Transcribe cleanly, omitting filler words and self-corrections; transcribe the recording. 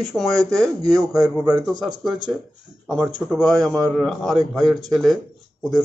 সময়েতে গিয়ে ও খয়েরপুর বাড়িতেও সার্চ করেছে। আমার ছোট ভাই, আমার আরেক ভাইয়ের ছেলে, ওদের।